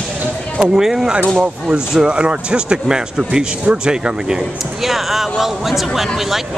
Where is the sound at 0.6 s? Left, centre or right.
Centre.